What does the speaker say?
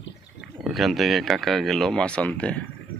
ওইখান থেকে কাকা গেল মাছ আনতে।